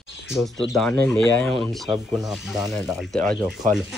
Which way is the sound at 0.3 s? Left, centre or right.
Centre.